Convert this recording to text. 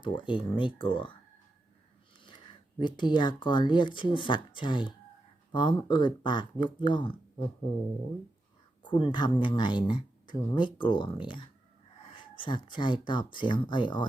ตัวเองไม่กลัว วิทยากรเรียกชื่อศักดิ์ชัย พร้อมเอ่ยปากยกย่อง โอ้โห คุณทำยังไงนะ ถึงไม่กลัวเมีย ศักดิ์ชัยตอบเสียงอ่อยๆ